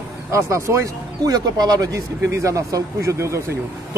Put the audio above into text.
As nações, cuja tua palavra diz que feliz é a nação cujo Deus é o Senhor.